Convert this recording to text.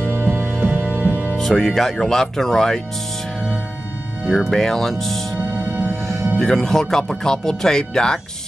So you got your left and rights, your balance. You can hook up a couple tape decks.